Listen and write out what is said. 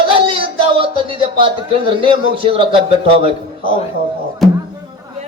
ಎಲ್ಲಿ ಇದ್ದಾವ ತಂದಿದ್ದೆಪ್ಪ ಅಂತ ಕೇಳಿದ್ರೆ ನೀ ಮುಗಿಸಿದ್ರ ರೊಕ್ಕ ಬಿಟ್ಟು ಹೋಗ್ಬೇಕು. ಹೌದು ಹೌದು ಹೌದು.